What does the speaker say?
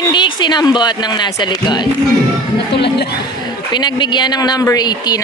Hindi sinambot ng nasa likod. Natulala. Pinagbigyan ng number 18.